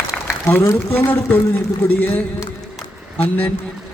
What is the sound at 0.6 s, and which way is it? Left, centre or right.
Speech, left.